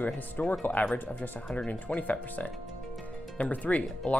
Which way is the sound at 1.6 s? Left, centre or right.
Left.